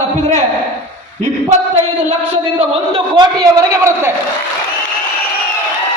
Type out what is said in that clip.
ತಪ್ಪಿದ್ರೆ 25 ಲಕ್ಷದಿಂದ 1 ಕೋಟಿಯವರೆಗೆ ಬರುತ್ತೆ.